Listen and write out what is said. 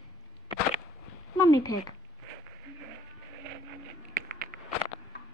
Mummy Pig.